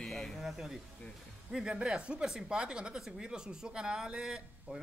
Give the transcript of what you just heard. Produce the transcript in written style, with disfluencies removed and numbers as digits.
Un attimo di. Quindi Andrea, super simpatico, andate a seguirlo sul suo canale.